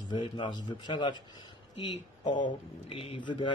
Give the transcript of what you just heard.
nas wyprzedzać i wybierajcie.